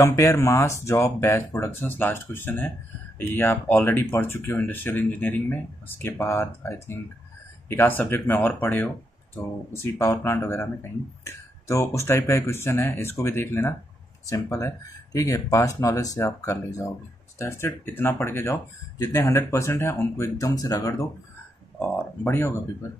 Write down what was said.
Compare mass job batch productions, last question है। ये आप ऑलरेडी पढ़ चुके हो इंडस्ट्रियल इंजीनियरिंग में, उसके बाद I think एक आध सब्जेक्ट में और पढ़े हो तो उसी पावर प्लांट वगैरह में कहीं, तो उस टाइप का एक क्वेश्चन है, इसको भी देख लेना, सिंपल है, ठीक है। पास्ट नॉलेज से आप कर ले जाओगे, that's it. इतना पढ़ के जाओ, जितने 100% है उनको एकदम से रगड़ दो और बढ़िया होगा पेपर।